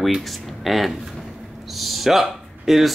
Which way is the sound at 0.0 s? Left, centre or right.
Centre.